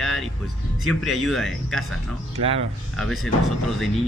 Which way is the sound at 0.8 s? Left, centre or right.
Centre.